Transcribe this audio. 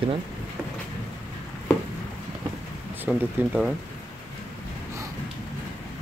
Son de tinta, ¿ven?